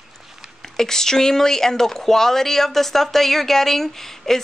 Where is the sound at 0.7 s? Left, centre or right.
Centre.